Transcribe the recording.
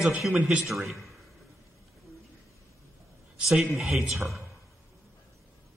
Of human history. Satan hates her.